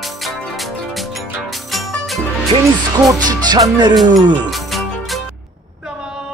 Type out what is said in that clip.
テニスコーチチャンネル。